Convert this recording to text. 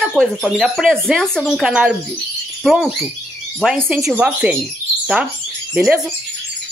Coisa, família, a presença de um canário pronto vai incentivar a fêmea, tá? Beleza?